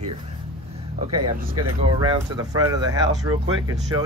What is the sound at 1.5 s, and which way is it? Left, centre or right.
Speech, right.